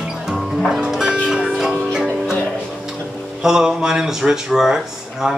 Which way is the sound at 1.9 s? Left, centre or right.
Centre.